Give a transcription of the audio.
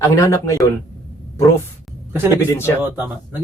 Ang hinahanap ngayon, proof, Kasi ebidensya. Oo, tama.